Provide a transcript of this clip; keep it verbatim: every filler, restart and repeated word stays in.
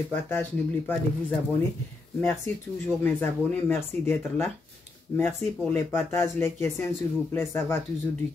Partage, n'oubliez pas de vous abonner. Merci toujours mes abonnés, merci d'être là. Merci pour les partages, les questions, s'il vous plaît, ça va toujours du.